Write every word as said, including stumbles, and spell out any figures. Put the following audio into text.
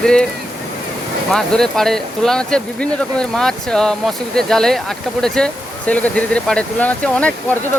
ধীরে মাছ ধরে পাড়ে তোলা হচ্ছে। বিভিন্ন রকমের মাছ মৎস্যজীবীদের জালে আটকা পড়েছে, সেগুলোকে ধীরে ধীরে পাড়ে তোলা হচ্ছে। অনেক পর্যটক।